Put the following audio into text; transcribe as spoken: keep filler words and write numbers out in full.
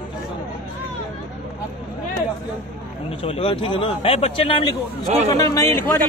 ठीक है ना? है बच्चे नाम लिखो, स्कूल का नाम नहीं लिखवा।